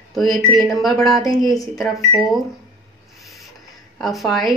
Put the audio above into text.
तो ये 3 नंबर बढ़ा देंगे। इसी तरह 4, 5।